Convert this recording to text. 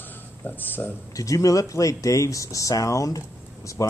That's. Did you manipulate Dave's sound? Is what